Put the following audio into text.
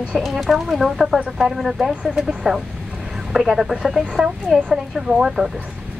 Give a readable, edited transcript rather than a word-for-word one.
Em até um minuto após o término dessa exibição. Obrigada por sua atenção e excelente voo a todos.